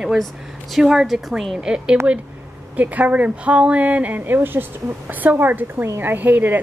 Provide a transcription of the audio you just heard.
It was too hard to clean. It would get covered in pollen, and it was just so hard to clean. I hated it.